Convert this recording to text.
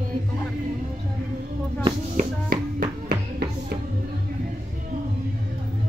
Compartimos muchas cosas juntas.